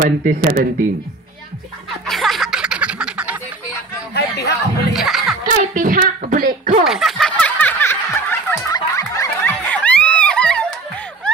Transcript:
2017. Kay pihak buli ko.